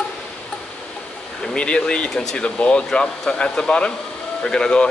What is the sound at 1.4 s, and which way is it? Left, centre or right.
Speech, centre.